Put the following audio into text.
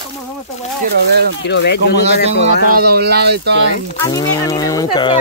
Quiero ver. Quiero ver, yo nunca le he Como no tengo una probado. toda doblada y toda. A mí me gusta.